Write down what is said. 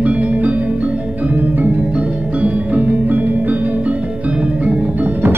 (no speech)